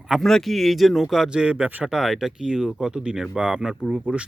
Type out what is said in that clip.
আপনারা কি এই যে নৌকার যে ব্যবসাটা, এটা কি কতদিনের বা আপনার পূর্বপুরুষ?